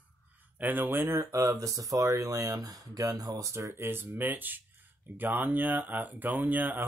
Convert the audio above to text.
And the winner of the Safariland gun holster is Mitch Gonya. I